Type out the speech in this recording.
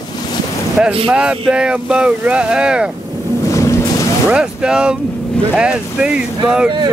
That's my damn boat right there. Rest of them has these boats.